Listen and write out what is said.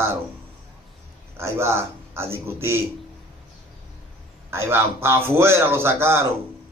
Ahí va a discutir. Ahí van, para afuera lo sacaron.